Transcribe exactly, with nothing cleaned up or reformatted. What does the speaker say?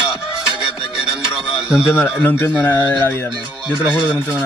Sé que te quieren drogar. No entiendo, no entiendo nada de la vida, hermano. Yo te lo juro que no entiendo nada.